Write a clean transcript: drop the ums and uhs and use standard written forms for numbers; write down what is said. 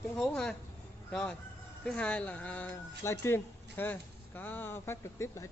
Chống hú ha. Rồi thứ hai là livestream ha, có phát trực tiếp.